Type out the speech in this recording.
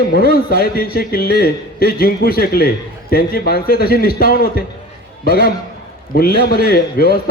म्हणून 350 किल्ले ते जिंकू शकले. त्यांची माणसे तशी निष्ठावान होते. बघा, मूल्यामध्ये व्यवस्था.